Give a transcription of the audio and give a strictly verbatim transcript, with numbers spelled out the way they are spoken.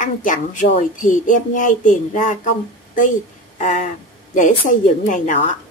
Ăn chặn rồi thì đem ngay tiền ra công ty à, để xây dựng này nọ.